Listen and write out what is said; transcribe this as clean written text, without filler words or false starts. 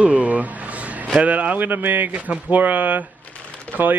Ooh. And then I'm gonna make tempura.